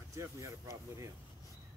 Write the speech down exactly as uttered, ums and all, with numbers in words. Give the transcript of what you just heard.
I definitely had a problem with him.